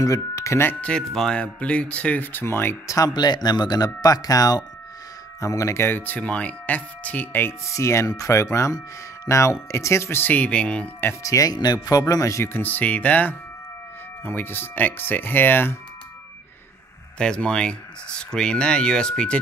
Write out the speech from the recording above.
Connected via Bluetooth to my tablet. And then we're going to back out and we're going to go to my FT8CN program. Now it is receiving FT8, no problem, as you can see there. And we just exit here. There's my screen there, USB.